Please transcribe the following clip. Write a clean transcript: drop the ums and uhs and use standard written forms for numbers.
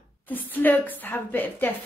The slugs have a bit of death.